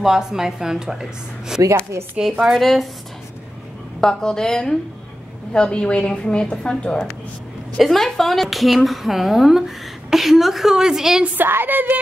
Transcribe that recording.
Lost my phone twice. We got the escape artist buckled in. He'll be waiting for me at the front door. Is my phone? I came home and look who is inside of